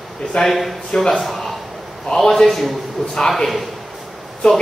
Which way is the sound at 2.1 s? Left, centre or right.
Centre.